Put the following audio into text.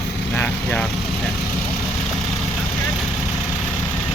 นะฮะยางเนี่ย